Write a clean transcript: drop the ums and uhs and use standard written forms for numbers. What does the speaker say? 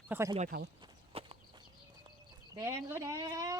ค่อยๆทยอยเผา แดงเออแด